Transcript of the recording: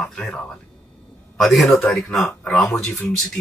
మాత్రమే రావాలి. 15వ తారీఖున రామోజీ ఫిల్మ్ సిటీ.